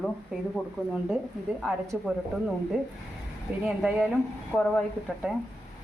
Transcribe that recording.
അപ്പോൾ ഇത് കൊടുക്കുന്നുണ്ട്, ഇത് അരച്ച് പുരട്ടുന്നുണ്ട്. പിന്നെ എന്തായാലും കുറവായി കിട്ടട്ടെ.